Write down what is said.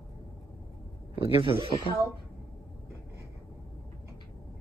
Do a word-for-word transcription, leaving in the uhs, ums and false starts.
Looking for the football? Help.